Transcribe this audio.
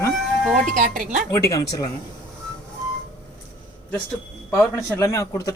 இப்போ ஓட்டி காட்டுறீங்களா? ஓட்டி காமிச்சிடலாங்க. Just power connection எல்லாமே கொடுத்துட்டு.